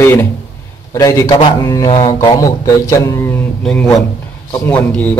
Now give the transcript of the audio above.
Này. Ở đây thì các bạn có một cái chân nuôi nguồn, cấp nguồn thì.